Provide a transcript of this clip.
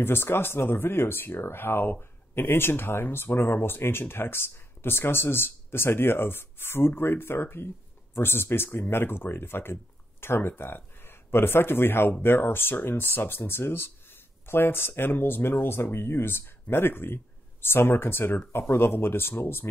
We've discussed in other videos here how in ancient times, one of our most ancient texts discusses this idea of food grade therapy versus basically medical grade, if I could term it that. But effectively how there are certain substances, plants, animals, minerals that we use medically. Some are considered upper level medicinals,